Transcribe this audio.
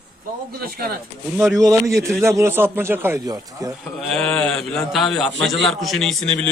Bak o kılıç kanat. Bunlar yuvalarını getirdiler. Burası atmaca kaydıyor artık ya. Bülent abi atmacalar kuşun iyisini biliyor.